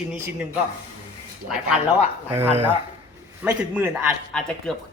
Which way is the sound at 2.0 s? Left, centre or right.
Centre.